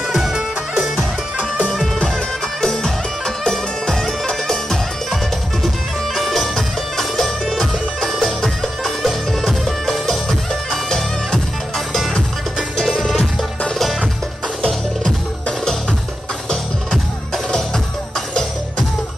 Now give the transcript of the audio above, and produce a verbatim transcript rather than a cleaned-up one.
(no speech)